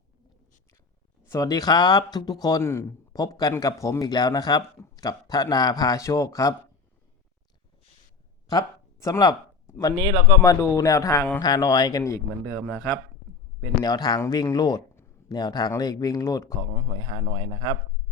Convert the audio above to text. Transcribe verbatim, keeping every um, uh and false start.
สวัสดีครับทุกๆคนพบกันกับผมอีกแล้วนะครับ กับธนาพาโชคครับ ครับสำหรับวันนี้เราก็มาดูแนวทางฮานอยกันอีกเหมือนเดิมนะครับ เป็นแนวทางวิ่งลูด แนวทางเลขวิ่งลูดของหวยฮานอยนะครับ